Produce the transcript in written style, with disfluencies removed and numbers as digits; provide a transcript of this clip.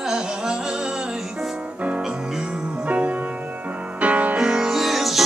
Life anew. He is.